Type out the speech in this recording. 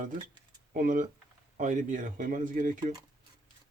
Onları ayrı bir yere koymanız gerekiyor.